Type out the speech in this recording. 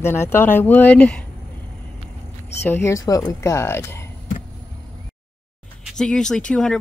Than I thought I would. So here's what we've got. Is it usually 200